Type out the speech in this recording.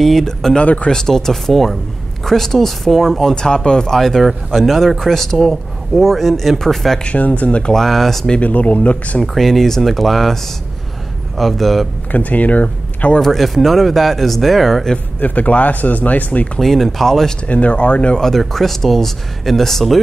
Need another crystal to form. Crystals form on top of either another crystal or in imperfections in the glass, maybe little nooks and crannies in the glass of the container. However, if none of that is there, if the glass is nicely clean and polished and there are no other crystals in the solution,